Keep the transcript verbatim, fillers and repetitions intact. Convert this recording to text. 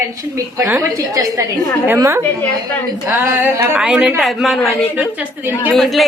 Pension మీకు పట్టుకొచ్చి ఇచ్చేస్తారండి. ఏమ్మా, ఆయన అంటే అభిమానమా మీకు? వచ్చేస్తుంది. మీ ఇంట్లో.